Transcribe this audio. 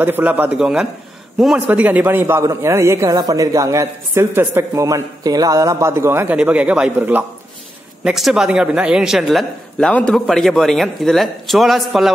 பத்தி ஃபுல்லா பாத்துக்கோங்க. மூவ்மெண்ட்ஸ் பத்தி கண்டிப்பா நீங்க பார்க்கணும். ஏன்னா இயக்கம் எல்லாம் பண்ணிருக்காங்க, self respect movement, ஓகேங்களா, அதெல்லாம் பாத்துக்கோங்க, கண்டிப்பா கேட்க வாய்ப்பு இருக்கலாம். நெக்ஸ்ட் பாத்தீங்க அப்படின்னா ஏன்ஷியன்ட்ல 11th book படிக்க போறீங்க. இதுல சோலாஸ் பல்லவ.